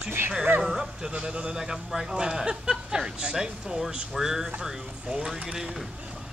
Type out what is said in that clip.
Two pair up to the middle and I come right back. Same four, square through, four you do.